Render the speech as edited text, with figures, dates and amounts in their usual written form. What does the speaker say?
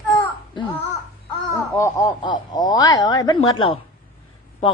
ออกออกออก โอ้ย โอ้ย มันหมดแล้ว